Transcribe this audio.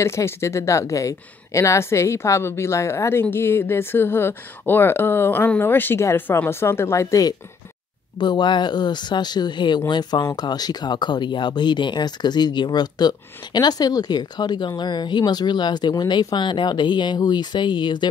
Medication that the doc gave. And I said he probably be like, I didn't give that to her, or I don't know where she got it from, or something like that. But why Sasha had one phone call, she called Cody, y'all, but he didn't answer because he's getting roughed up. And I said, look here, Cody gonna learn. He must realize that when they find out that he ain't who he say he is, they're